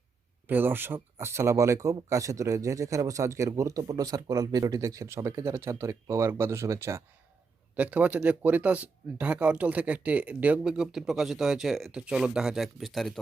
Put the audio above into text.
প্রিয় দর্শক, আসসালামু আলাইকুম। কাছে দূরে যে যেখানে বসে আজকের গুরুত্বপূর্ণ সার্কুলার ভিডিওটি দেখছেন সবাইকে জানাচ্ছি আন্তরিক মোবারকবাদ ও শুভেচ্ছা। দেখতে পাচ্ছেন যে কারিতাস ঢাকা অঞ্চল থেকে একটি নিয়োগ বিজ্ঞপ্তি প্রকাশিত হয়েছে। তো চলুন দেখা যাক বিস্তারিত।